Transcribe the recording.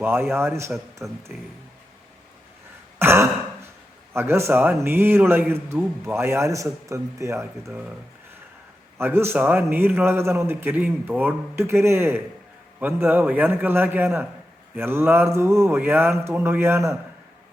ಬಾಯಾರಿ ಸತ್ತಂತೆ. ಅಗಸ ನೀರೊಳಗಿದ್ದು ಬಾಯಾರಿ ಸತ್ತಂತೆ ಆಗಿದೆ. ಅಗಸ ನೀರಿನೊಳಗದನ ಒಂದು ಕೆರೆ, ಹಿಂಗೆ ದೊಡ್ಡ ಕೆರೆ, ಒಂದು ಒಗ್ಯಾನ ಕಲ್ಲು ಹಾಕ್ಯಾನ, ಎಲ್ಲಾರ್ದು ಒಗ್ಯಾನ ತೊಗೊಂಡು ಹೋಗ್ಯಾನ.